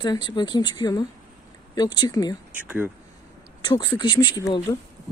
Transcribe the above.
Sen bakayım çıkıyor mu? Yok, çıkmıyor. Çıkıyor. Çok sıkışmış gibi oldu.